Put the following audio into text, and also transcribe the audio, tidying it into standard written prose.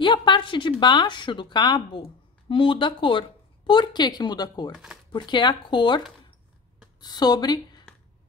E a parte de baixo do cabo muda a cor. Por que que muda a cor? Porque é a cor sobre